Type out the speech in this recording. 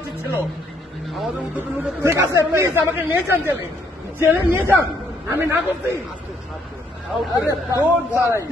ছিল। ঠিক আছে, প্লিজ আমাকে নিয়ে যান জেলে, জেলে নিয়ে যান, আমি না করছি।